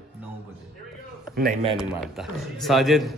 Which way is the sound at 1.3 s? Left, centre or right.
Right.